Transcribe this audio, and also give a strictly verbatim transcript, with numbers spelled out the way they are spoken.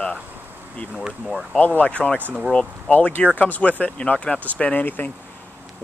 Uh, even worth more. All the electronics in the world, all the gear comes with it. You're not gonna have to spend anything.